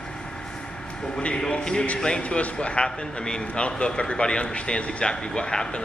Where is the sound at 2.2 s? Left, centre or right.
Left.